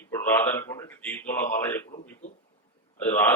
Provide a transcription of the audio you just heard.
ఇప్పుడు రాదనుకుంటే జీవితంలో మళ్ళీ ఎప్పుడు మీకు అది రాదు.